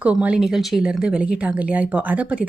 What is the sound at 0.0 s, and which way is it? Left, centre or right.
Speech, right.